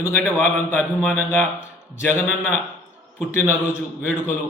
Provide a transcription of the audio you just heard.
ఎందుకంటే వాళ్ళంత అభిమానంగా జగనన్న పుట్టినరోజు వేడుకలు.